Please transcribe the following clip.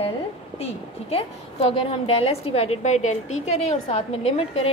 Del T, ठीक है। तो अगर हम del S divided by del T करें और साथ में लिमिट करें।